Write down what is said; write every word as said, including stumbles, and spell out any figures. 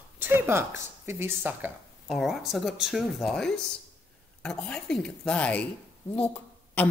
Two bucks for this sucker. All right, so I got two of those, and I think they look